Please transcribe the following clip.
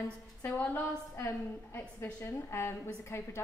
And so our last exhibition was a co-production.